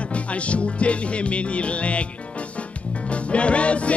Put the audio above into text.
and shooting him in the leg. Where else?